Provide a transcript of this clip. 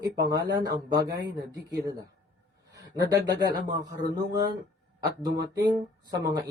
Ipangalan ang bagay na di kilala. Nadagdagan ang mga karunungan at dumating sa mga.